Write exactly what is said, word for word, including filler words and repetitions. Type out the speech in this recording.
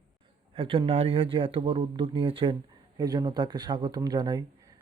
একজন নারী হয়ে যে এত বড় উদ্যোগ নিয়েছেন, এজন্য তাকে স্বাগতম জানাই।